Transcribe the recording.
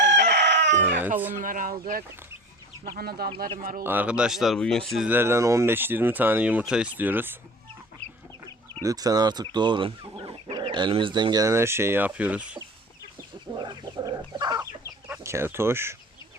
Evet. Kavunlar aldık. Lahana dalları, marul Arkadaşlar, bugün sizlerden 15-20 tane yumurta istiyoruz. Lütfen artık doğurun. Elimizden gelen her şeyi yapıyoruz. Keltoş.